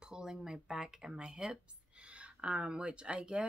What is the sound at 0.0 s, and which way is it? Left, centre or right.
Speech, centre.